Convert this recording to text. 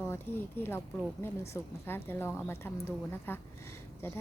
ที่เราปลูกเนี่ยมันสุกนะคะ จะลองเอามาทำดูนะคะ จะได้